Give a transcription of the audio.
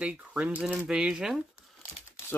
Crimson Invasion. So